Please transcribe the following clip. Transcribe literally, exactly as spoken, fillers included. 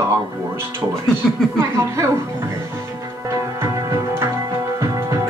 Star Wars toys. Oh my god, who?